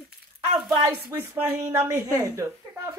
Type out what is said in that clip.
A voice whisper inna mi head.